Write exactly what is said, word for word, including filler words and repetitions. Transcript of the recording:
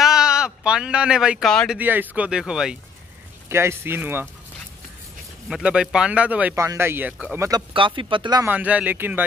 पांडा ने भाई काट दिया इसको, देखो भाई क्या सीन हुआ। मतलब भाई पांडा तो भाई पांडा ही है, मतलब काफी पतला मांझा है लेकिन भाई।